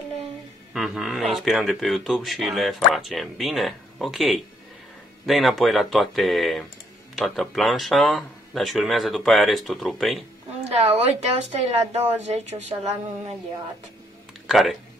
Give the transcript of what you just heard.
Ne inspirăm de pe YouTube și le facem. Bine? Ok. Dă înapoi la toată planșa, dar și urmează după aia restul trupei. Da, uite, ăsta e la 20, o să-l am imediat. Care?